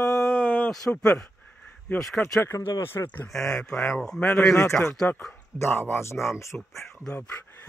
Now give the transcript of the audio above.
Super. Još kad čekam da vas sretnem. E, pa evo, prilika. Mene Znate, jel tako? Da, vas znam, super. Dobro.